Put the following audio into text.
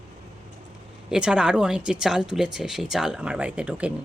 এছাড়া আরও অনেক যে চাল তুলেছে সেই চাল আমার বাড়িতে ঢোকেনি।